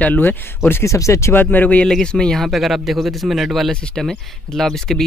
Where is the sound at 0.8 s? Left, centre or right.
Left.